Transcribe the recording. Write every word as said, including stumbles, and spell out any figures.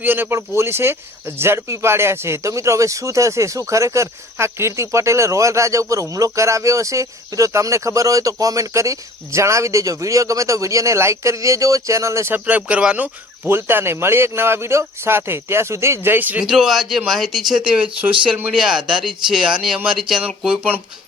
પણ પોલીસે ઝડપી પાડ્યા છે. તો મિત્રો, હવે શું થશે? શું ખરેખર આ કીર્તિ પટેલે રોયલ રાજા ઉપર હુમલો કરાવ્યો હશે? મિત્રો, તમને ખબર હોય તો કોમેન્ટ કરી જણાવી દેજો. વિડીયો ગમે તો વિડીયોને લાઇક કરી દેજો, ચેનલને સબસ્ક્રાઇબ કરવાનું ભૂલતા નહીં. મળીએ એક નવા વિડીયો સાથે, ત્યાં સુધી જય શ્રી. મિત્રો, આ જે માહિતી છે તે સોશિયલ મીડિયા આધારિત છે. આની અમારી ચેનલ કોઈ પણ.